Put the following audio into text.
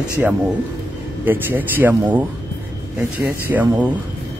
Yɛkyeakyea mo o, yɛkyeakyea mo o, yɛkyeakyea mo o.